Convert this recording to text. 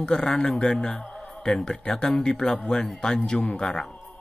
Ke Rananggana dan berdagang di pelabuhan Tanjung Karang.